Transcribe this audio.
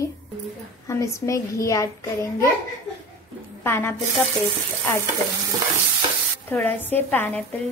हम इसमें घी ऐड करेंगे, पाइनएप्पल का पेस्ट ऐड करेंगे, थोड़ा से पाइनएप्पल।